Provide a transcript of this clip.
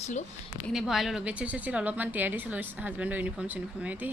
এইখিনি ভৰাই ল'লোঁ। বেডশ্বীট চেডশ্বীট অলপমান তিয়াই দিছিলোঁ হাজবেণ্ডৰ ইউনিফৰ্ম চিউনিফৰ্ম। সিহঁতি।